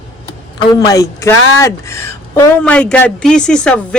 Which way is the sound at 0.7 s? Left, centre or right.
Centre.